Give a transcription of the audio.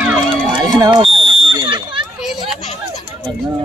हालेन हौ।